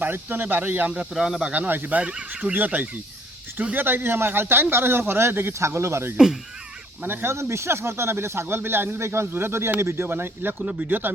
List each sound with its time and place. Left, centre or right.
0.0 s speech: right
1.1 s speech: centre
1.5 s speech: right
2.0 s speech: right
10.6 s speech: centre
10.8 s speech: right